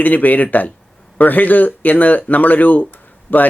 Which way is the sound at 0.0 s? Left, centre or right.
Left.